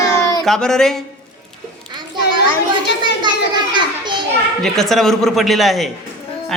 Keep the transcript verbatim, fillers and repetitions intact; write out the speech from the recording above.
का बरं रे? म्हणजे कचरा भरपूर पडलेला आहे.